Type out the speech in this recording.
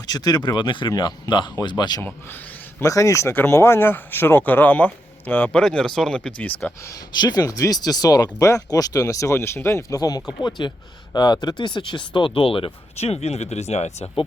Чотири приводних ремня. Да, ось бачимо. Механічне кермування, широка рама, передня ресорна підвіска. Шифінг 240B коштує на сьогоднішній день в новому капоті 3100 доларів. Чим він відрізняється?